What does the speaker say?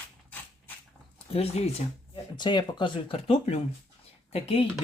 І ось дивіться, це я показую картоплю. Такий.